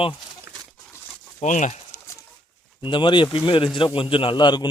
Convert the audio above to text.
போங்க. இந்த மாதிரி எப்பயுமே இருந்துச்சுன்னா கொஞ்சம் நல்லா இருக்கும்னு.